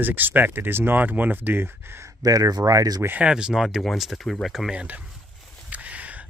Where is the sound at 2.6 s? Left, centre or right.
Right.